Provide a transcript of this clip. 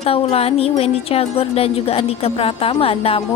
Taulany, Wendi Cagur dan juga Andika Pratama. Namun